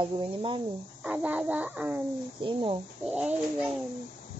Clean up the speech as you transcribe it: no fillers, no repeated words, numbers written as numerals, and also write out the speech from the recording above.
Gagawin ni Mami? Alagaan. Sino? Si Aileen.